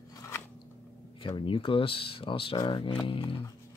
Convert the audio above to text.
Kevin Youkilis, All-Star Game.